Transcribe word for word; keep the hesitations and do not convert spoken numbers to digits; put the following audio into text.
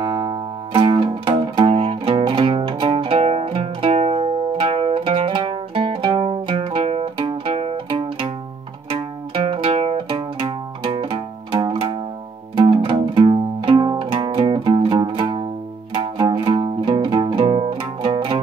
(no speech)